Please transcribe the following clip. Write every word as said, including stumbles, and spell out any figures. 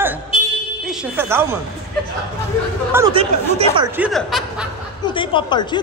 Ixi, é pedal, mano. Mas não tem, não tem partida? Não tem pop partida?